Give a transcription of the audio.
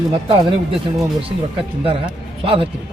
ಮತ್ತೆ ಅದನ್ನೇ ಉದ್ದೇಶ ಒಂದು ವರ್ಷದ ರೊಕ್ಕ ತಿಂದಾರ, ಸ್ವಾದ ಹತ್ತಿ.